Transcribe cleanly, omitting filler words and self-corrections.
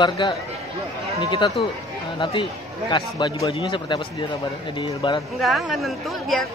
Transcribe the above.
Keluarga ini kita tuh nanti kasih baju-bajunya seperti apa sih di Lebaran? Enggak tentu.